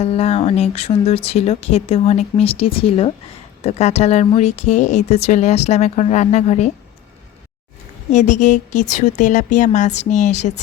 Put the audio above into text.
অনেক সুন্দর ছিল, খেতেও অনেক মিষ্টি ছিল। তো কাঁঠাল আর মুড়ি খেয়ে এই তো চলে আসলাম এখন রান্নাঘরে। এদিকে কিছু তেলাপিয়া মাছ নিয়ে এসেছে।